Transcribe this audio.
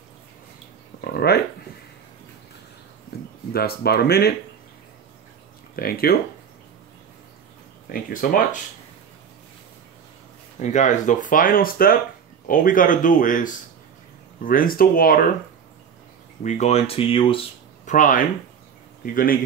All right, that's about a minute. Thank you. Thank you so much. And guys, the final step, all we got to do is rinse the water. We're going to use Prime. You're going to